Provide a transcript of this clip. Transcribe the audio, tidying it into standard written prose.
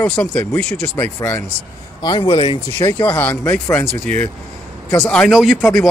Something? We should just make friends. I'm willing to shake your hand, make friends with you, because I know you probably